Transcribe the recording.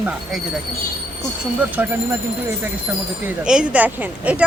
এই যে দেখেন, খুব সুন্দর ছয়টা নিমা কিন্তু এই প্যাকেজটার মধ্যে পেয়ে যাচ্ছেন। এই যে দেখেন, এটা।